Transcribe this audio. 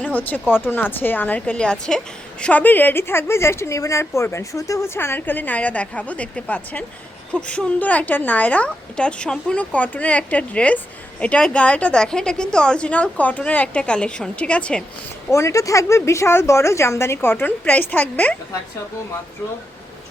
হচ্ছে কটন আছে, আনারকলি আছে, সবই রেডি থাকবে, জাস্ট নেবেন আর পরবেন। শুরুতে হচ্ছে আনারকলি নায়রা দেখাবো, দেখতে পাচ্ছেন খুব সুন্দর একটা নায়রা, এটা সম্পূর্ণ কটনের একটা ড্রেস। এটার গায়েটা দেখেন, এটা কিন্তু অরিজিনাল কটনের একটা কালেকশন, ঠিক আছে। ওনাটা থাকবে বিশাল বড় জামদানি কটন, প্রাইস থাকবে থাকছে আপু মাত্র।